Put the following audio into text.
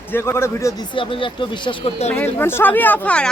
যে কটা ভিডিও দিচ্ছি, আপনি একটু বিশ্বাস করতে পারবেন যে মানে সবই অফার।